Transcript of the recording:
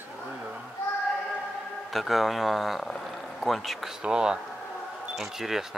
Такая у него кончик ствола интересный.